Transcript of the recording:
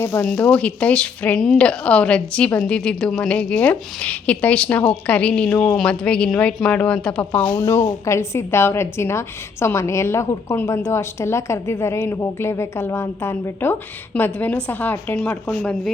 ಬಂದು ಹಿತೈಷ್ ಫ್ರೆಂಡ್ ಅವ್ರ ಅಜ್ಜಿ ಬಂದಿದ್ದಿದ್ದು ಮನೆಗೆ. ಹಿತೈಷ್ನ ಹೋಗಿ ಕರಿ ನೀನು, ಮದುವೆಗೆ ಇನ್ವೈಟ್ ಮಾಡು ಅಂತ ಪಾಪ ಅವನು ಕಳಿಸಿದ್ದ ಅವ್ರ ಅಜ್ಜಿನ. ಸೊ ಮನೆಯೆಲ್ಲ ಹುಡ್ಕೊಂಡು ಬಂದು ಅಷ್ಟೆಲ್ಲ ಕರೆದಿದ್ದಾರೆ, ಇನ್ನು ಹೋಗಲೇಬೇಕಲ್ವ ಅಂತ ಅಂದ್ಬಿಟ್ಟು ಮದುವೆನೂ ಸಹ ಅಟೆಂಡ್ ಮಾಡ್ಕೊಂಡು ಬಂದ್ವಿ.